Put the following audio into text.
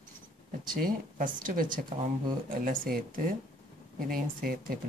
வச்சு ஃபஸ்ட்டு வச்ச காம்பு எல்லாம் சேர்த்து இதையும் சேர்த்து.